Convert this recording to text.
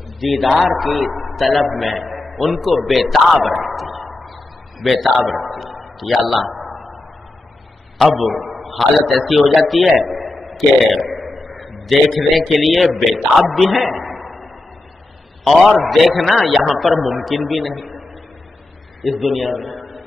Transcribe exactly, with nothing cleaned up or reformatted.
दीदार की तलब में उनको बेताब रहती है, बेताब रहती है कि या अल्लाह। अब हालत ऐसी हो जाती है कि देखने के लिए बेताब भी हैं और देखना यहाँ पर मुमकिन भी नहीं इस दुनिया में।